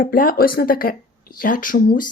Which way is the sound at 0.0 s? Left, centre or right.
Left.